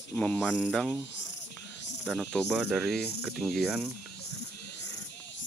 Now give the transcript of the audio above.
Memandang Danau Toba dari ketinggian.